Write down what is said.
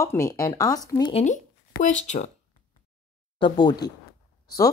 Me and ask me any question. The body. So.